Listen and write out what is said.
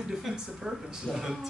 Defeats the purpose.